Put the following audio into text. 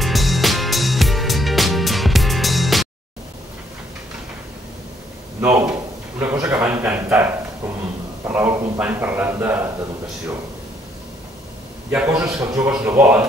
Nou, una cosa que m'ha encantat, com parlava el company parlant d'educació. Hi ha coses que els joves no volen.